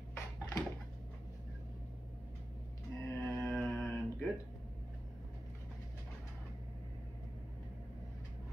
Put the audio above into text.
And good.